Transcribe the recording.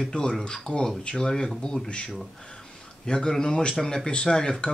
Аудиторию школы, человек будущего. Я говорю, ну мы же там написали в